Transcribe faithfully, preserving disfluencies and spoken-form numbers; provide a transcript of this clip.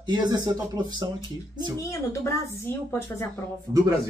E exercer a tua profissão aqui. Menino, do Brasil pode fazer a prova. Do Brasil.